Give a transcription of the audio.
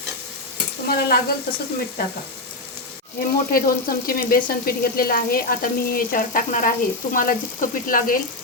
तुम्हाला लागेल तसंच मीठ टाका. हे मोठे 2 चमचे मी बेसन पीठ घेतलेलं आहे. आता मी हे याच्यावर टाकणार आहे. तुम्हाला जितकं पीठ लागेल.